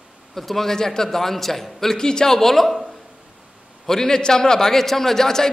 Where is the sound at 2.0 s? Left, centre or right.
Left.